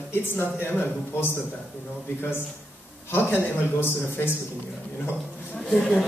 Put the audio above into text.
It's not Emal who posted that, because how can Emal go to her Facebook in Iran, you know?